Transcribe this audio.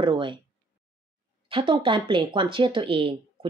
รวย ถ้าต้องการเปลี่ยนความเชื่อตัวเอง คุณ